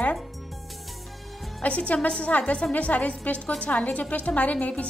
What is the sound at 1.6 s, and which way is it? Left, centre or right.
A woman's voice, left.